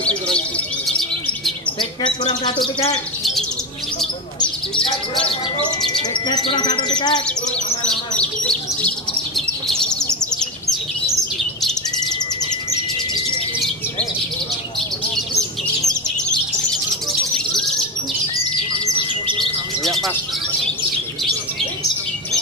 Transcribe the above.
Tiket kurang satu tiket. Tiket kurang satu tiket. Ya, Mas.